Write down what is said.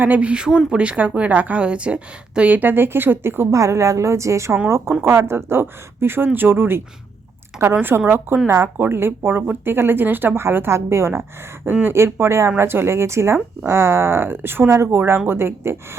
এখানে ভীষণ পরিষ্কার করে রাখা হয়েছে। তো এটা দেখে সত্যি খুব ভালো লাগলো যে সংরক্ষণ করাটা তো ভীষণ জরুরি, কারণ সংরক্ষণ না করলে পরবর্তীকালে জিনিসটা ভালো থাকবেও না। এরপরে আমরা চলে গেছিলাম সোনার গৌরাঙ্গ দেখতে।